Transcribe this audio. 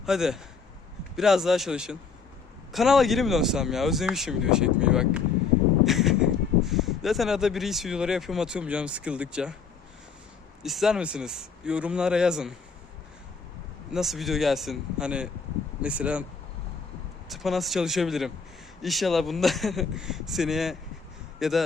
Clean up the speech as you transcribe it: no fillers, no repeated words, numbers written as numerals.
Hadi biraz daha çalışın. Kanala geri mi dönsem ya? Özlemişim video çekmeyi bak. Zaten arada bir reels videoları yapıyorum, atıyorum canım sıkıldıkça. İster misiniz? Yorumlara yazın. Nasıl video gelsin? Hani mesela tıpa nasıl çalışabilirim? İnşallah bunda seneye ya da.